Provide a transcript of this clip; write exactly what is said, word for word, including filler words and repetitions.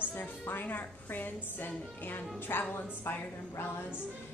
They're fine art prints and, and travel-inspired umbrellas.